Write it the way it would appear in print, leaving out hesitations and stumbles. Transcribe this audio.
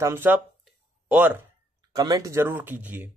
Thums up और comment जरूर कीजिए।